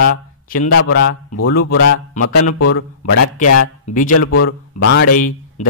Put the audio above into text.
चिंदापुरा, भोलूपुरा, Makanpur, भड़क्या, Bijalpur, भाड़ई,